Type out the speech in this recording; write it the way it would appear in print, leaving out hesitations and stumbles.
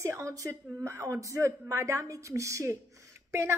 Se ant zot, ant zot, madam ek misie. Pena